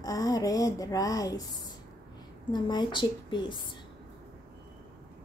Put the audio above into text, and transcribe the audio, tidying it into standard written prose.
Red rice na may chickpeas.